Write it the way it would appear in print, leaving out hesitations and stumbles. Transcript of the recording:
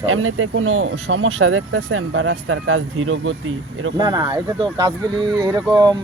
এমনিতে কোনো সমস্যা দেখতেছেন বা রাস্তার কাজ ধীর গতি এরকম? না না, এটা তো কাজগুলি এরকম।